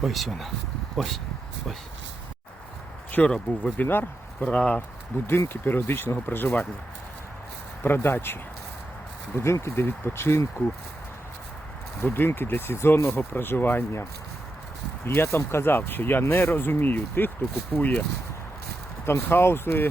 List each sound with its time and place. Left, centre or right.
0.0 s speech: centre
3.1 s speech: centre
3.8 s speech: left
4.4 s speech: centre
5.1 s speech: left
7.8 s speech: left
9.4 s speech: left
12.1 s speech: left
15.0 s speech: left
19.0 s speech: left